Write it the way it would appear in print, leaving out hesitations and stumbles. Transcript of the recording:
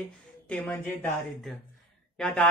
ते म्हणजे दारिद्र्य. या.